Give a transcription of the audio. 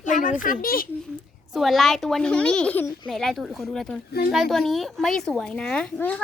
ไม่รู้สิ ส่วนลายตัวนี้ไหนลายตัวขอดูลายตัวลายตัวนี้ไม่สวยนะ ไม่